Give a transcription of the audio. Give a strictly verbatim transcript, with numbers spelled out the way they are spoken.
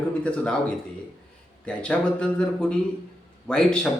मी त्याचं नाव घेते, त्याच्याबद्दल जर कोणी वाईट शब्द.